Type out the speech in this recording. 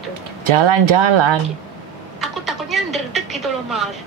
Jalan-jalan. Aku takutnya ndredeg gitu loh, Mas.